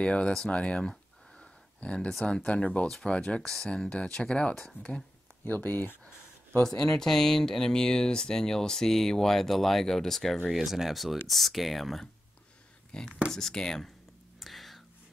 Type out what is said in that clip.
That's not him. And it's on Thunderbolts Projects, and check it out, okay? You'll be both entertained and amused, and you'll see why the LIGO discovery is an absolute scam. Okay, it's a scam.